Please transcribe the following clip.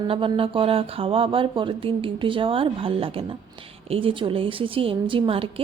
রান্নাবান্না করা, খাওয়া, আবার পরের দিন ডিউটি যাওয়া আর ভাল লাগে না। এই যে চলে এসেছি এমজি মার্কেট।